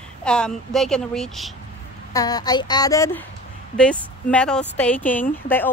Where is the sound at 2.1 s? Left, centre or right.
Centre.